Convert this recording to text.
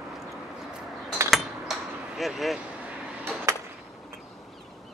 Here, here.